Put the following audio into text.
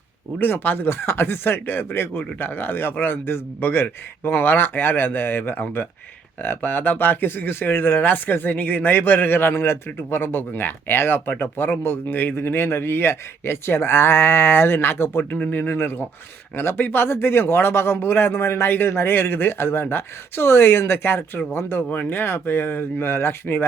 விடுங்க பார்த்துக்கலாம் அப்படின்னு சொல்லிட்டு பிரேக் விட்டுட்டாங்க. அதுக்கப்புறம் திஸ் பகர் இவன் வரான். யார் அந்த அவன்? இப்போ அதான்ப்பா கிசு கிசு எழுதுகிற ராஸ்கல்ஸ். இன்றைக்கி நிறைய பேர் இருக்கிறானுங்களே திருட்டு புறம்போக்குங்க, ஏகப்பட்ட புறம்போக்குங்க. இதுக்குன்னே நிறைய எச்ச அது நாக்கை போட்டு நின்று நின்று இருக்கும். அங்கெல்லாம் போய் பார்த்தா தெரியும், கோடம்பாக்கம் பூரா இந்த மாதிரி நாய்கள் நிறைய இருக்குது. அது வேண்டாம். ஸோ இந்த கேரக்டர் வந்த உடனே அப்போ லக்ஷ்மி.